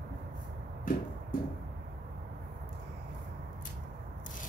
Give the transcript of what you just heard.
(no speech)